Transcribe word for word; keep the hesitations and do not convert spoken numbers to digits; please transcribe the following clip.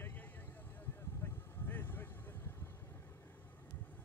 Ahí, ahí, ahí, dale, dale, dale. Ahí. Eso, eso, eso.